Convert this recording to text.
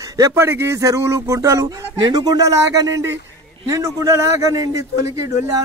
ఎప్పటికీ చెరువులు కుంటలు నిండుకుండలాగా నిండి తొలికి డొల్లా.